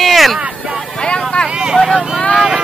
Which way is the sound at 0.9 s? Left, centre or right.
Left.